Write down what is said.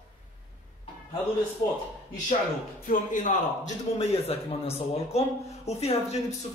هذو les spots يشعلوا، فيهم انارة جد مميزة كما نصور لكم، وفيها في الجانب السفلي.